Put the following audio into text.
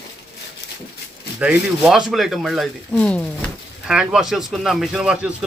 Daily washable item మళ్ళీ ఇది. Hand wash చేసుకున్నా, మిషన్ వాష్ చేసుకున్నా.